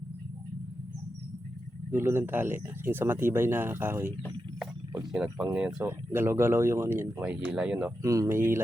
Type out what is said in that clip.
Dulo ng tali. Yung sa matibay na kahoy. Pag sinagpang niya yan, so Galaw-galaw yung ano yan. May hila yun, no? May hila.